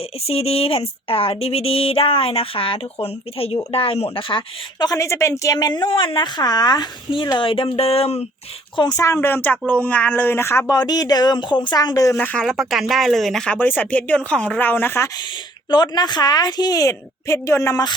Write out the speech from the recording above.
CD แผ่นDVD ได้นะคะ ทุกคนวิทยุได้หมดนะคะรถคันนี้จะเป็นเกียร์ manual นะคะ นี่เลยเดิมๆโครงสร้างเดิมจากโรงงานเลยนะคะ body เดิมโครงสร้างเดิมนะคะรับประกันได้เลยนะคะ บริษัทเพชรยนต์ของเรานะคะ รถนะคะที่เพชรยนต์นำมา